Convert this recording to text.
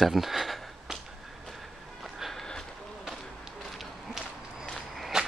7.